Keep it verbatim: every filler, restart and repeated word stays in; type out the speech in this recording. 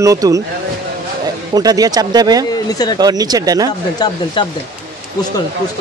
নতুন। কোনটা দিয়ে চাপ দেবে? ও, নিচেরটা না? চাপ দেন, চাপ দেন, চাপ দেন, পুশ করেন, পুশ।